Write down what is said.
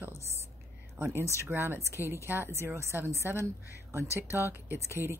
On Instagram, it's KatieCat077. On TikTok, it's Katie.